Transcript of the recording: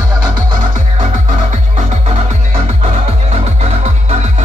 (no speech)